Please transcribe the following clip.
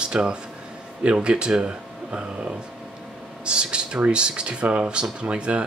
Stuff, it'll get to 63, 65, something like that.